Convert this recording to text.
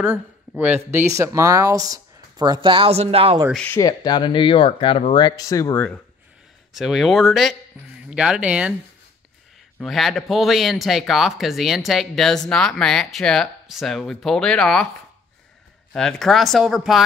With decent miles for $1,000 shipped out of New York, out of a wrecked Subaru. So we ordered it, got it in. And we had to pull the intake off because the intake does not match up. So we pulled it off. The crossover pipe.